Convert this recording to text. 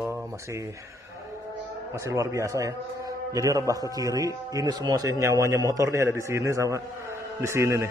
Masih luar biasa ya. Jadi rebah ke kiri, ini semua sih nyawanya motor nih ada di sini sama di sini nih.